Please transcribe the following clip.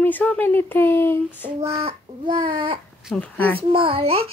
Me so many things. What? Small.